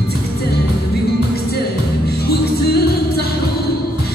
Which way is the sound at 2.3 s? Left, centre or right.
Left.